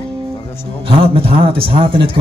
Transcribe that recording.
Haat met haat is haat in het.